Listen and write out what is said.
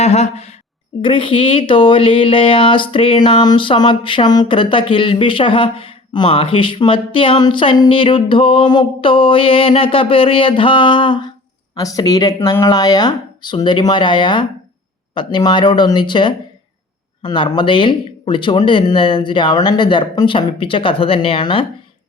ഗൃഹീതോ ലീലയാ സ്ത്രീണാം സമക്ഷം കൃതകിൽബിഷഃ മാഹിഷ്മത്യാം സന്നിരുദ്ധോ മുക്തോ യേന കപിർയഥാ. ആ സ്ത്രീരത്നങ്ങളായ സുന്ദരിമാരായ പത്നിമാരോടൊന്നിച്ച് നർമ്മദയിൽ കുളിച്ചുകൊണ്ടിരുന്ന രാവണന്റെ ദർപ്പം ശമിപ്പിച്ച കഥ തന്നെയാണ്.